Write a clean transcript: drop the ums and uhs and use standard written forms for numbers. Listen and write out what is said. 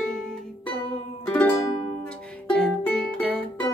3, 4, 1, and 3 and 4.